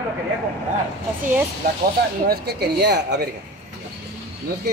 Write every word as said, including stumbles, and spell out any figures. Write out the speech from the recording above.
Lo quería comprar. Así es. La cosa no es que quería, a ver, hija, no es que